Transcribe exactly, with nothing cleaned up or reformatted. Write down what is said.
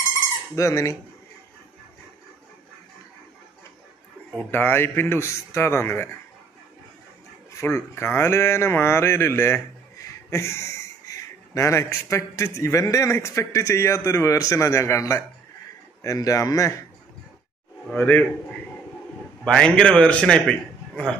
ഇത് തന്നിനി. ഉഡായിപ്പിന്റെ ഉസ്താദാണ് ഇവ. ഫുൾ കാലുവേദന മാറിയില്ലേ. ഞാൻ എക്സ്പെക്ട് ഇവന്റെ എക്സ്പെക്ട് ചെയ്യാത്തൊരു വേർഷനാ ഞാൻ കണ്ടേ. എന്റെ അമ്മ, ഒരു ഭയങ്കര വേർഷനായിപ്പോയി. ആ.